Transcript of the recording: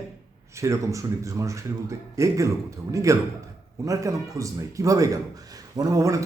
সেরকম সুনির্দিষ্ট মানুষ খালি বলতে এ গেল কোথায়, উনি গেল কোথায়, ওনার কেন খোঁজ নেই, কিভাবে গেল, গণভবনে।